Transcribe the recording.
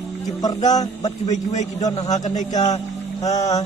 Ki perda bad kiwei kiwei ki don ha kane ka.